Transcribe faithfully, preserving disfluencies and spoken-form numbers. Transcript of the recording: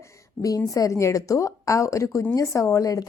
Beans അരിഞ്ഞെടുത്തു. ആ ഒരു കുഞ്ഞ് സവോള എടുത്ത്.